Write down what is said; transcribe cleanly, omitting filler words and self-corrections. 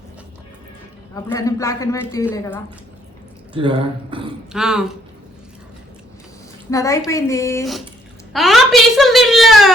అప్పుడు అన్ని black and white టీవీలే కదా. నాది అయిపోయింది. పీసులు తినలే.